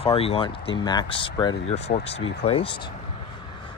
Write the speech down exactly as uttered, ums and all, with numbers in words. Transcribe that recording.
Far you want the max spread of your forks to be placed.